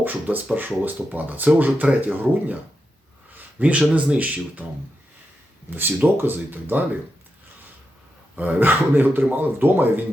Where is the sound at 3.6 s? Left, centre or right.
Right.